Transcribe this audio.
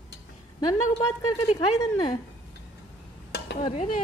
नन्ना को बात करके दिखाई तन्ने। अरे रे।